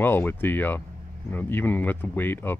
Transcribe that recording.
Well with the, even with the weight of